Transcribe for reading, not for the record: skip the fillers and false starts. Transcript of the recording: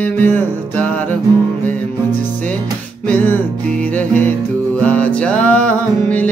मिलता रहूं मैं, मुझसे मिलती रहे तू, आजा हम मिले।